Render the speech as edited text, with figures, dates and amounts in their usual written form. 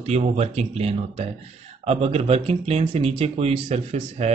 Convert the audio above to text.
होती है वो वर्किंग प्लेन होता है। अब अगर वर्किंग प्लेन से नीचे कोई सरफेस है।